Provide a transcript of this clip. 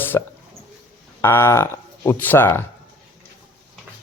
આ ઉત્સાહ.